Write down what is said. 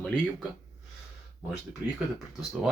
Маліївка. Можете приїхати, протестувати.